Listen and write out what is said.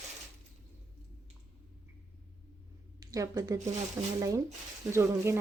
या पद्धतीने आपण ह्या लाईन जोडून घेणार.